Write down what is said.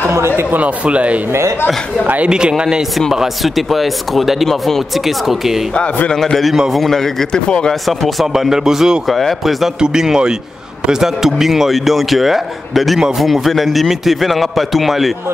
Komona te mpona fula ye, mais ayebi ke ngai na esimbaka su te mpo escroc. Dadi Mavungu, tika escroquerie. Ah, ve na nga Dadi Mavungu, na regrette fort, 100% Bandal bozoyoka, président Tubingoi, président Tubingoi. Donc Dadi Mavungu, ve na ndimi te, ve na nga Patu Male.